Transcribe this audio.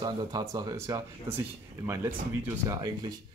An der Tatsache ist ja, dass ich in meinen letzten Videos ja eigentlich